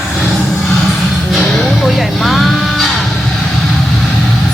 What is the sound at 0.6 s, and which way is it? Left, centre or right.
Music, centre.